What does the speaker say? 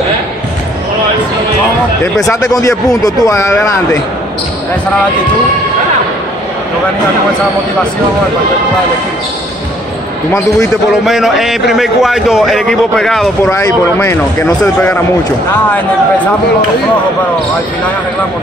Empezaste con 10 puntos tú adelante. Esa era la actitud. Yo venía con esa motivación hoy para ayudar al equipo. Tú mantuviste por lo menos en el primer cuarto el equipo pegado por ahí, por lo menos, que no se despegara mucho. Ah, empezamos un poco flojo, pero al final arreglamos.